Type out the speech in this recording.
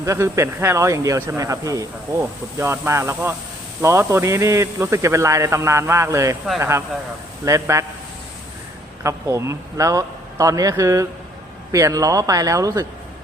ก็คือเปลี่ยนแค่ล้ออย่างเดียวใช่ไหมครับพี่ โอ้สุดยอดมาก แล้วก็ล้อตัวนี้นี่รู้สึกจะเป็นลายในตำนานมากเลย ใช่ นะครับ ใช่ครับ Red Back ครับผม แล้วตอนนี้คือเปลี่ยนล้อไปแล้วรู้สึก